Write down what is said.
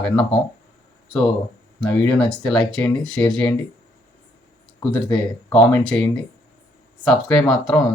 విన్నపం. సో నా వీడియో నచ్చితే లైక్ చేయండి, షేర్ చేయండి, కుదిరితే కామెంట్ చేయండి, సబ్స్క్రైబ్ మాత్రం.